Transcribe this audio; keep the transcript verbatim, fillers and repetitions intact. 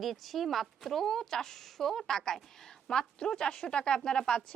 দিচ্ছি মাত্র চারশো টাকায়, মাত্র চারশো টাকায় আপনারা পাচ্ছেন।